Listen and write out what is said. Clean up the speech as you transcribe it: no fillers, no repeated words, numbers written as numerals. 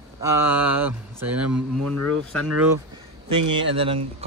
So yun ang moonroof, sunroof thingy, and then ang